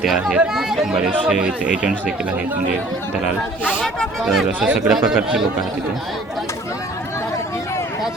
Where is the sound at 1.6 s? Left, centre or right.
Centre.